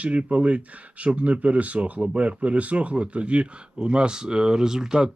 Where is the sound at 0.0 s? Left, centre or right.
Right.